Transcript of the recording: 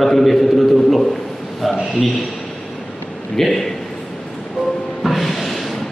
Lebih 120. Ha, ini. Okey.